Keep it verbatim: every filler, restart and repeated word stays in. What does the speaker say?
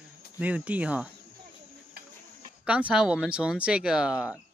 没有地哈。刚才我们从这个。